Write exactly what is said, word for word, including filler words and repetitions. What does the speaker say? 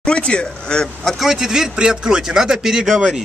Откройте, э, откройте дверь, приоткройте, надо переговорить.